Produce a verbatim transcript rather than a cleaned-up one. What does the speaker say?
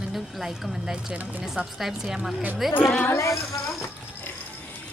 ലൈക്കും എന്തായാലും ചെയ്യണം. പിന്നെ സബ്സ്ക്രൈബ് ചെയ്യാൻ മറക്കരുത്.